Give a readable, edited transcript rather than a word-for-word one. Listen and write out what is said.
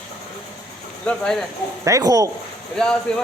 รถไฟเนี่ย ไดโคก เดี๋ยวเอาซื้อมา